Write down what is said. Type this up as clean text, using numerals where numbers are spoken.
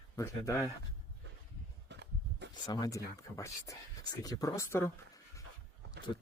Виглядає сама ділянка, бачите, скільки простору. Тут.